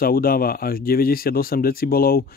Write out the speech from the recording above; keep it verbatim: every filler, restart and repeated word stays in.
Sa udáva až deväťdesiatosem decibelov.